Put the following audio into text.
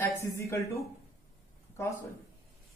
X is equal to cos y.